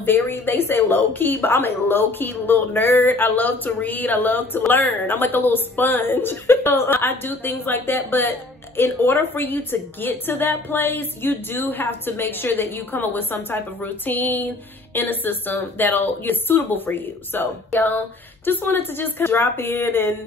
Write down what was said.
Very, they say low key, but I'm a low key little nerd. I love to read. I love to learn. I'm like a little sponge. So I do things like that, but in order for you to get to that place, you do have to make sure that you come up with some type of routine in a system that'll be suitable for you. So, y'all, just wanted to just kind of drop in and